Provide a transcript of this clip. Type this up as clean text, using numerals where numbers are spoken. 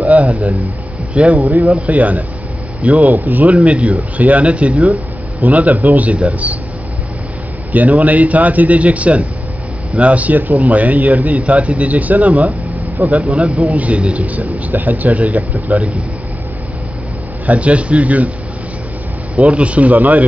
Ehlel cevri vel hıyanet. Yok, zulmediyor, hıyanet ediyor. Buna da buğz ederiz. Gene ona itaat edeceksen, masiyet olmayan yerde itaat edeceksen ama fakat ona buğz edeceksen. İşte Haccac'a yaptıkları gibi. Haccac bir gün ordusundan ayrıldı.